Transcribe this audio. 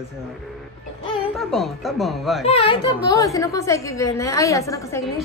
É. Tá bom, vai. É, tá bom, você não consegue ver, né? Aí, ó, você não consegue nem